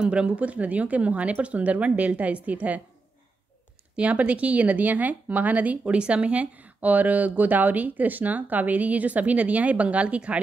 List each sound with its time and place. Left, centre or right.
0.0 s speech: centre
3.9 s speech: right